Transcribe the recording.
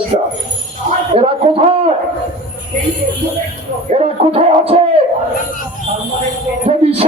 এরা কোথায়? এরা কোথায় আছে? যদি